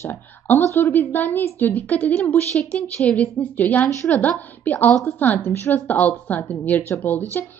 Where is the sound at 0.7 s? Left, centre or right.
Left.